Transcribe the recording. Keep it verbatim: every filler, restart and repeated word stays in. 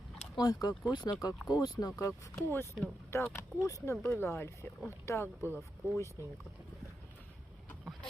Ой, как вкусно, как вкусно, как вкусно. Так вкусно было Альфе. Вот так было вкусненько. Вот.